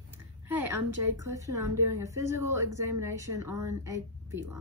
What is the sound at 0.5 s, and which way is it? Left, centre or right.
A woman's voice, centre.